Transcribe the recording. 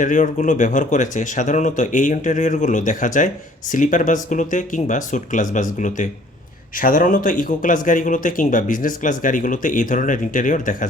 ইন্টেরিয়রগুলো ব্যবহার করেছে। সাধারণত এই ইন্টেরিয়রগুলো দেখা যায় স্লিপার বাসগুলোতে কিংবা স্যুট ক্লাস বাসগুলোতে। সাধারণত ইকো ক্লাস গাড়িগুলোতে কিংবা বিজনেস ক্লাস গাড়িগুলোতে এই ধরনের ইন্টেরিয়র দেখা।